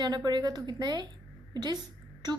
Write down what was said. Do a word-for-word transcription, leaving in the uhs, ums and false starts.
जाना पड़ेगा, तो कितना है? It is two.